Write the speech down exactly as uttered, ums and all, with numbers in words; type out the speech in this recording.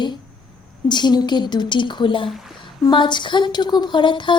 ঝিনুকের দুটি খোলা, মাঝখানটুকু ভরা থাক।